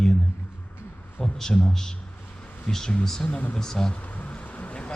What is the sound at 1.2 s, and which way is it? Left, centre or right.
A man's voice, centre.